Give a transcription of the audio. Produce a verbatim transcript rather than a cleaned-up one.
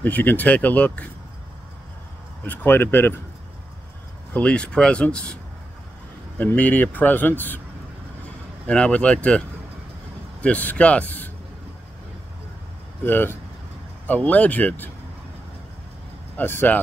As you can take a look, there's quite a bit of police presence and media presence, and I would like to discuss the alleged assassin.